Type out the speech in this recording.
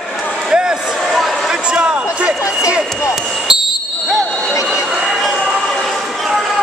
Yes. Good job. Kick, kick.